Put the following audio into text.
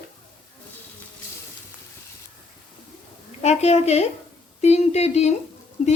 একে একে 3টে ডিম।